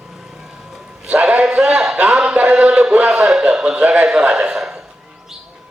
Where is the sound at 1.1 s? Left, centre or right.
Right.